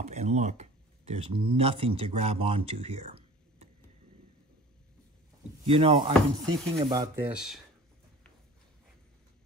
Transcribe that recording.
And look, there's nothing to grab onto here. You know, I've been thinking about this.